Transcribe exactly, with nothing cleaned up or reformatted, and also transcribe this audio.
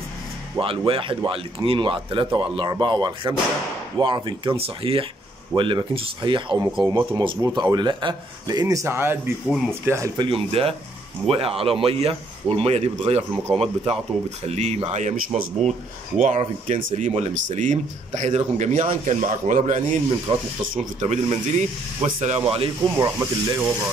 وعلى الواحد وعلى الاثنين وعلى الثلاثة وعلى الأربعة وعلى الخمسة، واعرف ان كان صحيح ولا ما كانش صحيح أو مقاوماته مظبوطة أو لا، لأن ساعات بيكون مفتاح الفاليوم ده وقع على مية، والمية دي بتغير في المقاومات بتاعته وبتخليه معايا مش مظبوط، واعرف ان كان سليم ولا مش سليم. تحياتي لكم جميعا، كان معاكم رضا أبو العينين من قناة مختصون في التبريد المنزلي، والسلام عليكم ورحمة الله وبركاته.